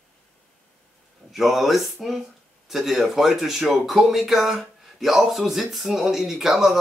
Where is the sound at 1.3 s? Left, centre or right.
Centre.